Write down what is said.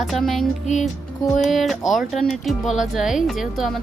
কাঁচা ম্যাঙ্গোর অল্টারনেটিভ বলা যায়, যেহেতু আমাদের।